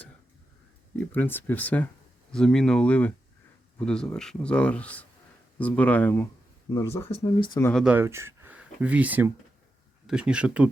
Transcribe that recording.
І, в принципі, все. Заміна оливи буде завершена. Зараз збираємо наш захист на місце. Нагадаю, 8, точніше, тут.